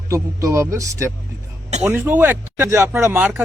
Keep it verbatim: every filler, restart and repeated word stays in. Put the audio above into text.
শক্তপোক্তভাবে step নিতে হবে। অনিশবাবু, একটা যে আপনারা মার।